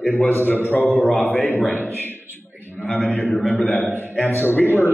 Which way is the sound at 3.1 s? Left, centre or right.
Left.